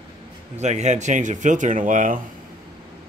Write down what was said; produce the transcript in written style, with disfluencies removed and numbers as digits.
Looks like you hadn't changed the filter in a while.